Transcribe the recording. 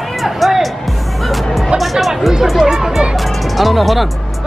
I don't know, hold on.